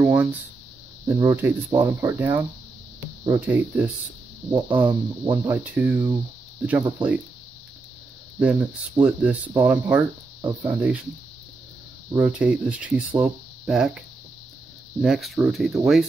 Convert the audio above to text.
Ones, then rotate this bottom part down, rotate this 1x2, the jumper plate, then split this bottom part of foundation, rotate this cheese slope back, next rotate the waist.